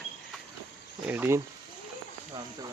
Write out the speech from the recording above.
एडीन.